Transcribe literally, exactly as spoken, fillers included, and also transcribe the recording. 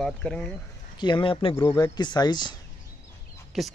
बात करेंगे कि हमें अपने ग्रो बैग की साइज़ किस।